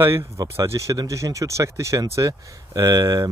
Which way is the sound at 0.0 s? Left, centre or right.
Right.